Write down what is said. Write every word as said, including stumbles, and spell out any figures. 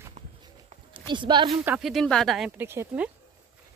इस बार हम काफ़ी दिन बाद आए अपने खेत में।